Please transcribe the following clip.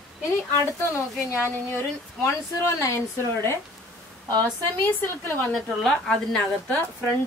ഇനി അടുത്ത നോക്കി ഞാൻ ഇനി ഒരു 1090-യുടെ സെമി സിൽക്കിൽ വന്നിട്ടുള്ള അതിനകത്ത് ഫ്രണ്ട്.